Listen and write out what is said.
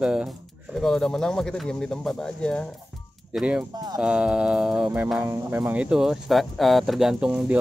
Tapi kalau udah menang mah kita diam di tempat aja. Jadi memang itu tergantung deal.